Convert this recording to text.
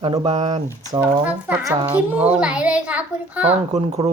อนุบาล2/3 ขี้มูกไหลเลยครับคุณพ่อ ห้องคุณครู